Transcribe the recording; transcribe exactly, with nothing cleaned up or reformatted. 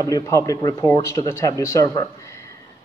Public reports to the Tableau server.